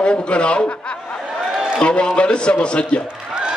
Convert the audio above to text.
Obugalaawo awangale Ssaabasajja.